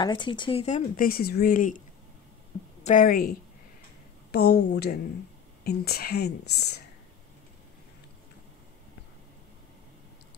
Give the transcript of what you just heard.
To them. This is really very bold and intense.